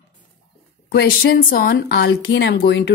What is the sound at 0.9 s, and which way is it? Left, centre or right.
A woman's voice, left.